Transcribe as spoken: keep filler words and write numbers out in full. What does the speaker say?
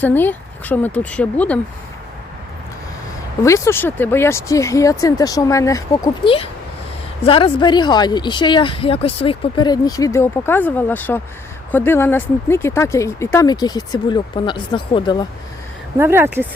Восени, якщо ми тут ще будемо, висушити, бо я ж ті гіацинти, що в мене покупні, зараз зберігаю. І ще я якось в своїх попередніх відео показувала, що ходила на смітник і так, і там якихось цибульок знаходила. Навряд ли.